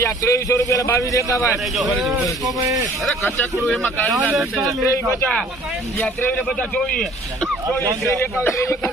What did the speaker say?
2300 રૂપિયા, 22 51. અરે કચકડું એમાં કાંઈ ના ઘટે. 23 50, 23 50, 24 24, 23 51, 23.